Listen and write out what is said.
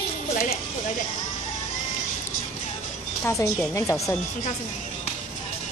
Put like that, put like that. 大声一点，那小声。很大声。